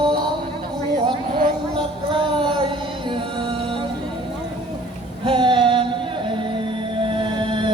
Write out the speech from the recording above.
พวกคนละไกล แห่ง